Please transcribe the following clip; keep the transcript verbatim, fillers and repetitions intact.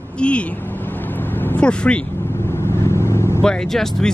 E for free by just visiting.